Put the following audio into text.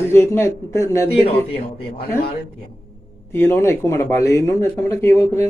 කිසිසේත්ම ඇත්ත නැද්ද? තියෙනවා, තියෙනවා, තියෙනවා. අනිවාර්යෙන් තියෙනවා. තියෙනවනම් එක්ක මට බලය එන්න ඕන, නැත්නම් මට කේවල් කරන්න.